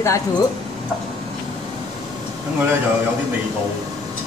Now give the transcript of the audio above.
Kita aduk. 等佢咧就有啲味道。